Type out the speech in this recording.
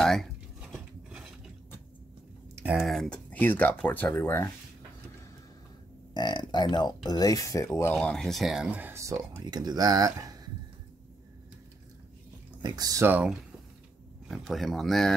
And he's got ports everywhere. And I know they fit well on his hand, so you can do that. Like so. And put him on there.